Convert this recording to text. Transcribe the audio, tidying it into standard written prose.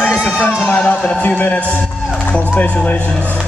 I get some friends of mine up in a few minutes called Space Relations.